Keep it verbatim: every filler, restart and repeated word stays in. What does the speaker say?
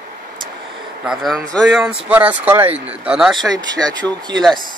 Nawiązując po raz kolejny do naszej przyjaciółki Les.